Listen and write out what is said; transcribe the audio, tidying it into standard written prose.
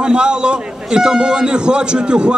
Мало, і тому вони хочуть ухвалити.